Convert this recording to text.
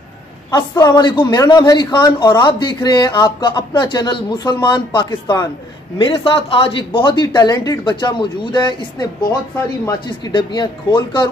अस्सलाम वालेकुम, मेरा नाम है अली खान और आप देख रहे हैं आपका अपना चैनल मुसलमान पाकिस्तान। मेरे साथ आज एक बहुत ही टैलेंटेड बच्चा मौजूद है। इसने बहुत सारी माचिस की डब्बियां खोलकर।